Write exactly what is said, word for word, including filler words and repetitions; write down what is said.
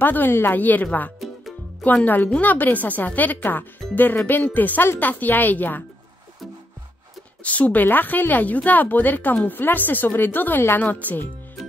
en la hierba. Cuando alguna presa se acerca, de repente salta hacia ella. Su pelaje le ayuda a poder camuflarse, sobre todo en la noche.